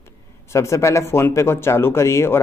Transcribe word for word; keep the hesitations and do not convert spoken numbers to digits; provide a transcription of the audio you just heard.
सबसे पहले फ़ोनपे को चालू करिए और।